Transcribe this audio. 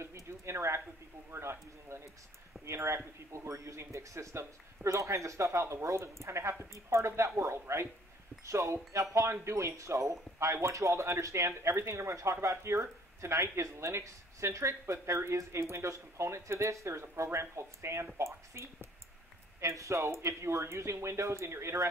We do interact with people who are not using Linux. We interact with people who are using mixed systems. There's all kinds of stuff out in the world, and we kind of have to be part of that world, right? So upon doing so, I want you all to understand that everything I'm going to talk about here tonight is Linux-centric, but there is a Windows component to this. There is a program called Sandboxie. And so if you are using Windows and you're interested